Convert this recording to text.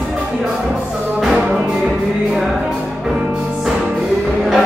E a força do amor não guerreia, incendeia.